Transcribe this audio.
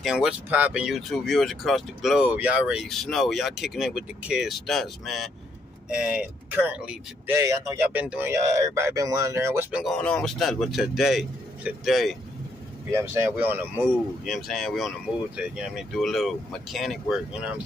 And what's poppin', YouTube viewers across the globe? Y'all already know. Y'all kicking it with the kid Stuntz, man. And currently today, I know y'all been doing, y'all, everybody been wondering what's been going on with Stuntz. But today, you know what I'm saying? We on the move, you know what I'm saying? We on the move to, you know what I mean, do a little mechanic work, you know what I'm